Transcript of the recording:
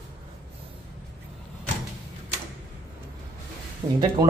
Diện tích cũng.